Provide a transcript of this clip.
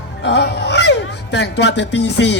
เอ้ยแต่งตัวแต่ตี 4